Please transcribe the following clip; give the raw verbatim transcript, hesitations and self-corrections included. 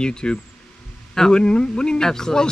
YouTube. It Oh, wouldn't, wouldn't even be absolutely. close.